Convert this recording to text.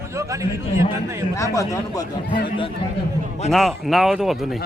ના ના હોય તો વાંધો નહીં.